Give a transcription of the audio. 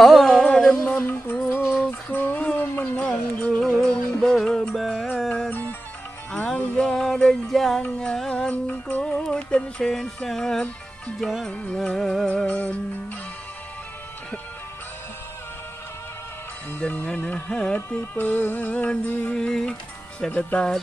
Agar mampu ku menanggung beban, agar jangan ku tersesat jalan. Dengan hati pedih serta.